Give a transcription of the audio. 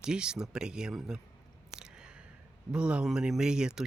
Дійсно приємно. Була у мене мрія тут.